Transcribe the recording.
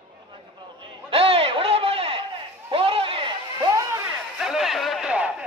ஏய், விடுற மாடு. போறது போறது.